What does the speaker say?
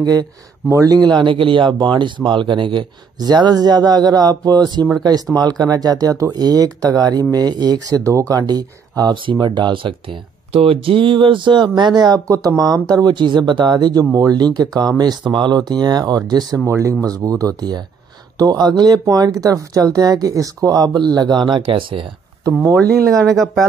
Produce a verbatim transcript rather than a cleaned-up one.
Moulding लाने के लिए आप बांड इस्तेमाल करेंगे। ज़्यादा से ज़्यादा अगर आप सीमेंट का इस्तेमाल करना चाहते हैं तो एक तगारी में एक से दो कांडी आप सीमेंट डाल सकते हैं। तो जी व्यूअर्स, मैंने आपको तमाम तर वो चीज़ें बता दी जो मोल्डिंग के काम में इस्तेमाल होती हैं और जिससे मोल्डिंग मजबूत होती है। तो अगले पॉइंट की तरफ चलते हैं कि इसको अब लगाना कैसे है। तो मोल्डिंग लगाने का पहला